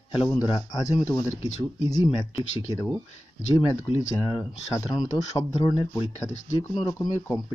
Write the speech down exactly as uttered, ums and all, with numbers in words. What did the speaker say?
Hello বন্ধুরা, আজ আমি তোমাদের কিছু easy math trick শিখিয়ে দেবো, যে ম্যাথগুলি জেনারেল সাধারণত সব ধরনের পরীক্ষাতে, যে কোনো রকমের।